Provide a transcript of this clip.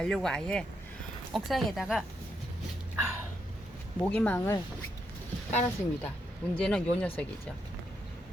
하려고 아예 옥상에다가 모기망을 깔았습니다. 문제는 요 녀석이죠.